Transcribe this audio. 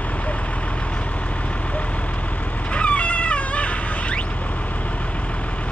(no speech)